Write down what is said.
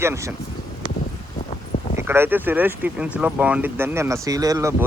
Junction. ఇక్కడైతే సురేష్ టిఫిన్స్లో బాగుండిద్దని నిన్న సీలేరులో.